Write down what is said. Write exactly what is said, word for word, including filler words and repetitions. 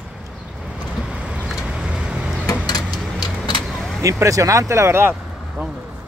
Impresionante, la verdad. Vámonos.